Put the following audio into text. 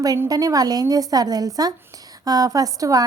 వెంటనే వాళ్ళు ఏం చేస్తారు తెలుసా, ఫస్ట్.